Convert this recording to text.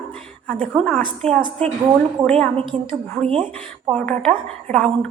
আর দেখুন, আস্তে আস্তে গোল করে আমি কিন্তু ঘুরিয়ে পরোটাটা রাউন্ড।